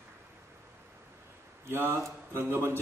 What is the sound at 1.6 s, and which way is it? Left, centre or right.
A man's voice, right.